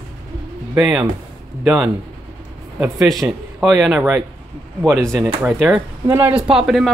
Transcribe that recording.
Bam, done. Efficient. Oh yeah, and I write what is in it right there. And then I just pop it in my